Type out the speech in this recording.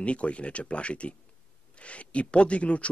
Niko ih neće plašiti. I podignut ću.